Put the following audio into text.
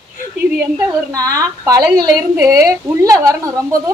இது எந்த ஊர்னா பழனில இருந்து உள்ள வரணும், ரொம்ப தூரம்.